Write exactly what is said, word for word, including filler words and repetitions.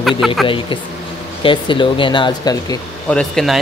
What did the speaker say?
देख रही है। कैसे कैसे लोग हैं ना आजकल के। और इसके नाइन।